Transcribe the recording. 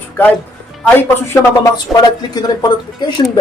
Subscribe, ay pa-subscribe mga kasupalad, click nyo na rin po notification bell.